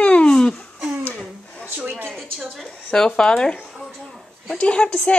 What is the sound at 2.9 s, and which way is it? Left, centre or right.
Speech, centre.